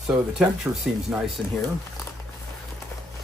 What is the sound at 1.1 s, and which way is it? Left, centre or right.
Speech, centre.